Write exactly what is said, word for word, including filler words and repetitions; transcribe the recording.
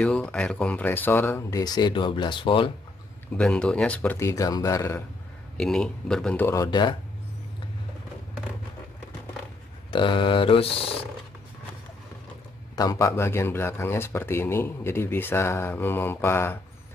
Air kompresor D C dua belas volt, bentuknya seperti gambar ini, berbentuk roda. Terus tampak bagian belakangnya seperti ini, jadi bisa memompa.